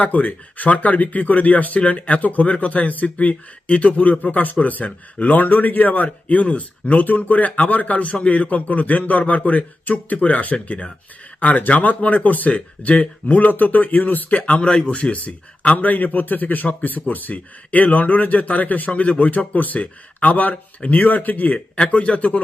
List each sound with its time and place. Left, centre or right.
0.0 s a man's voice: left
14.6 s a man's voice: left
21.5 s speech: left